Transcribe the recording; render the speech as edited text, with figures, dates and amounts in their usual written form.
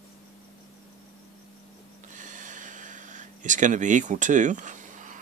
It's going to be equal to